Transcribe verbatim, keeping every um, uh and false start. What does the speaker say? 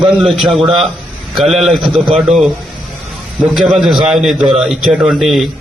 ఇబ్బందులు వచ్చినా కూడా కళ్యాణ లక్ష్మితో పాటు ముఖ్యమంత్రి సహాయ నిధి ద్వారా ఇచ్చేటువంటి.